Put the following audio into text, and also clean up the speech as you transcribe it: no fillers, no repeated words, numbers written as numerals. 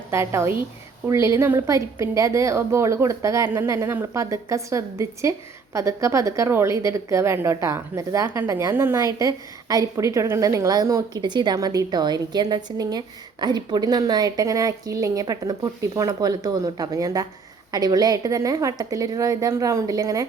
കേട്ടോ. ഈ ഉള്ളിൽ നമ്മൾ പരിപ്പിന്റെ അത് ബോൾ കൊടുത്ത കാരണം തന്നെ നമ്മൾ പതുക്കെ ശ്രദ്ധിച്ച് പതുക്കെ പതുക്കെ റോൾ ചെയ്തെടുക്കുക വേണ്ട കേട്ടോ. എന്നിട്ട് ഇതാ കണ്ട, ഞാൻ നന്നായിട്ട് അരിപ്പൊടി ഇട്ട് കൊടുക്കേണ്ടത്, നിങ്ങളത് നോക്കിയിട്ട് ചെയ്താൽ മതി കേട്ടോ. എനിക്ക് എന്താ വെച്ചിട്ടുണ്ടെങ്കിൽ അരിപ്പൊടി നന്നായിട്ട് അങ്ങനെ ആക്കിയില്ലെങ്കിൽ പെട്ടെന്ന് പൊട്ടി പോണ പോലെ തോന്നും കേട്ടോ. അപ്പോൾ ഞാൻ എന്താ അടിപൊളിയായിട്ട് തന്നെ വട്ടത്തിലൊരു വിധം റൗണ്ടിലിങ്ങനെ.